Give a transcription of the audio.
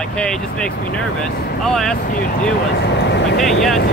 Like, hey, it just makes me nervous. All I asked you to do was, like, hey, yeah, it's